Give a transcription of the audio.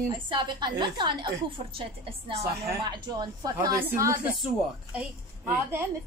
سابقا ما كان اكو فرشة أسنان ومعجون، فكان هذا يصير مثل السواك. اي هذا.